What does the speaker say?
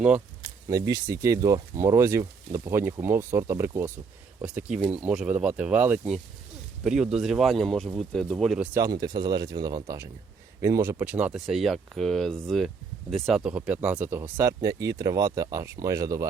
Найбільш стійкий до морозів, до погодних умов сорт абрикосу. Ось такий він може видавати велетні. Період дозрівання може бути доволі розтягнутий, все залежить від навантаження. Він може починатися як з 10-15 серпня і тривати аж майже до вересня.